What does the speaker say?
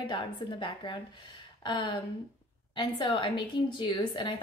My dog's in the background. And so I'm making juice, and I